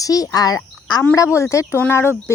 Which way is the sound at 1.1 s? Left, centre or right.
Left.